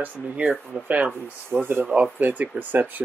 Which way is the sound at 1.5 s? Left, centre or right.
Right.